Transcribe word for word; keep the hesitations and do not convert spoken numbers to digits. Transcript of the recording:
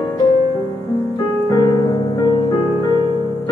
(no speech)